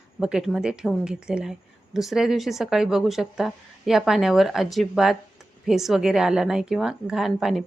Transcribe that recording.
बकेटमध्ये ठेवून घेतलेला आहे. दुसऱ्या दिवशी सकाळी बघू शकता, या पाण्यावर अजिबात फेस वगैरे आला नाही किंवा घाण पाणी.